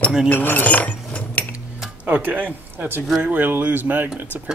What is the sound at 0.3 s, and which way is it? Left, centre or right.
Cutlery, left.